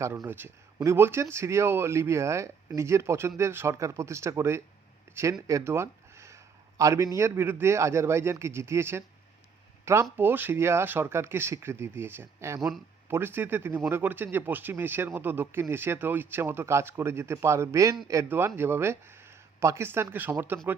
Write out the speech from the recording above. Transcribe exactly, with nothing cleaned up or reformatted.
কারণ রয়েছে। উনি বলছেন, সিরিয়া ও লিবিয়ায় নিজের পছন্দের সরকার প্রতিষ্ঠা করেছেন এরদোয়ান, আর্মেনিয়ার বিরুদ্ধে আজারবাইজানকে জিতিয়েছেন, ট্রাম্পও সিরিয়া সরকারকে স্বীকৃতি দিয়েছেন। এমন পরিস্থিতিতে তিনি মনে করেছেন যে পশ্চিম এশিয়ার মতো দক্ষিণ এশিয়াতেও ইচ্ছে মতো কাজ করে যেতে পারবেন এরদোয়ান, যেভাবে পাকিস্তানকে সমর্থন করেছেন।